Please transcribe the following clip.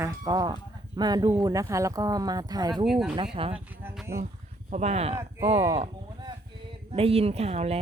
ก็มาดูนะคะ แล้วก็มาถ่ายรูปนะคะ เนาะเพราะว่าก็ ได้ยินข่าวแล้ว